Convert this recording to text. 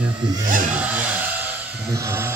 In Hanover.